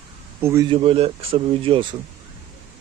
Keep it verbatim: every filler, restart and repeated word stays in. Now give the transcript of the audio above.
Bu video böyle kısa bir video olsun.